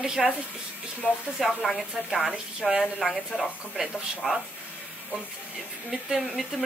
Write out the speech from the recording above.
Ich weiß nicht, ich mochte es ja auch lange Zeit gar nicht. Ich war ja eine lange Zeit auch komplett auf schwarz. Und mit dem